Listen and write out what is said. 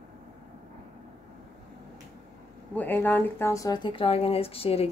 Bu evlendikten sonra tekrar gene Eskişehir'e.